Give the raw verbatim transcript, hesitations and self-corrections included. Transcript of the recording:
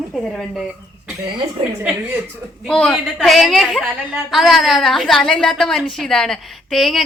ചിരവണ്ടേ? ഓ, തേങ്ങ. അതാ അതാ അതാ, തലയില്ലാത്ത മനുഷ്യ ഇതാണ് തേങ്ങ.